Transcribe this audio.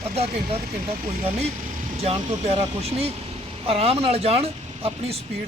ادھا گھنٹہ تے گھنٹہ کوئی گل نہیں، جان توں پیارا کچھ نہیں۔ آرام نال جان، اپنی سپیڈ۔